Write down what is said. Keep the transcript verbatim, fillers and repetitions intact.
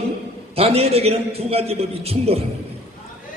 다니엘에게는 두 가지 법이 충돌하는 거예요.